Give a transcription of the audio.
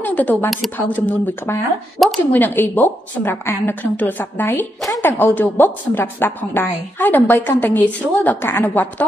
នឹងទទួលបានសៀវភៅចំនួនមួយក្បាលបូកជាមួយនឹង e-book សម្រាប់អាននៅក្នុងទូរស័ព្ទដៃថែមទាំង audio book សម្រាប់ស្ដាប់ផងដែរ។ ហើយដើម្បីកាន់តែងាយស្រួលដល់ការអនុវត្តផ្ទាល់។